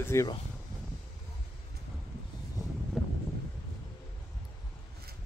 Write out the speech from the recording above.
Zero.